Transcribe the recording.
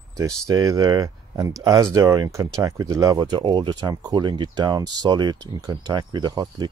They stay there, and as they are in contact with the lava, they're all the time cooling it down, solid in contact with the hot liquid.